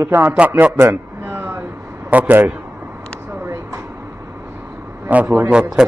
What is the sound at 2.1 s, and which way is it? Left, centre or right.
Speech, right.